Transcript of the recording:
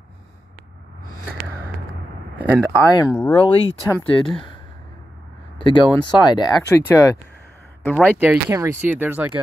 And I am really tempted to go inside. Actually, to the right there, you can't really see it. There's like